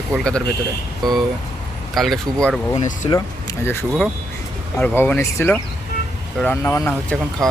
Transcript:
কলকাতার ভেতরে। তো কালকে শুভ আর ভবন এসেছিলো, এই যে শুভ আর ভবন এসেছিলো। তো রান্না বান্না হচ্ছে এখন, খাওয়া।